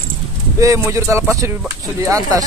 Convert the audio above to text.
Weh, mujur talapas su di atas.